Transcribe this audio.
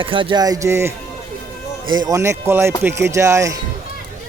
দেখা যায় যে অনেক কলাই পেকে যায়।